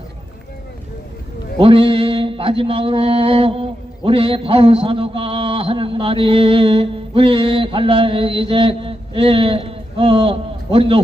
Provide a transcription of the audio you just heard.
우리 마지막으로 우리 바울 사도가 하는 말이 우리 갈라 이제 고린도.